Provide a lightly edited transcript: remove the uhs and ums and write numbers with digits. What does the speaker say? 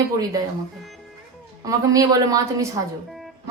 পরিয়ে দেয় আমাকে। আমাকে মেয়ে বলে, মা তুমি সাজো।